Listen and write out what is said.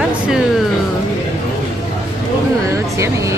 Katsu. Ooh, it looks yummy.